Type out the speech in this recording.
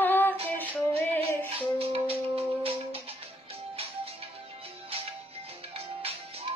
এসো এসো।